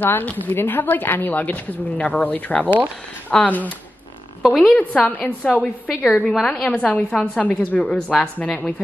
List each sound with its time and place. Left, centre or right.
0.0 s speech: left
2.6 s speech: right
3.3 s speech: centre
4.4 s a woman's voice: centre
4.6 s a woman's voice: centre